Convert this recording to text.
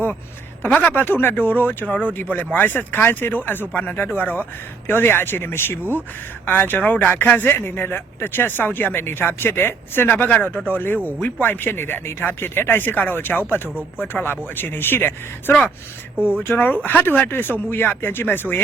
တပတ်ကပတ်ထုနတိုတို့ကျွန်တော်တို့ဒီပေါ်လေ Moises Caicedo တို့ Enzo Fernandez တို့ကတော့ပြောစရာအခြေအနေမရှိဘူး။ကျွန်တော်တို့ဒါခံစစ်အနေနဲ့တစ်ချက်စောင့်ကြည့်ရမယ့်အနေအထားဖြစ်တယ်။စင်တာဘက်ကတော့တော်တော်လေးကို weak point ဖြစ်နေတဲ့အနေအထားဖြစ်တယ်။တိုက်စစ်ကတော့ဂျာဦးပတ်ထုတို့ပွဲထွက်လာဖို့အခြေအနေရှိတယ်။ဆိုတော့ဟိုကျွန်တော်တို့ head to head တွေ့ဆုံမှုရပြန်ကြည့်မယ်ဆိုရင်။